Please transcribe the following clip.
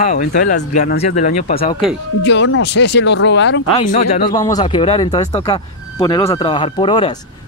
Entonces las ganancias del año pasado, ¿qué? Yo no sé, se lo robaron. Ay, no, ya nos vamos a quebrar, entonces toca ponerlos a trabajar por horas.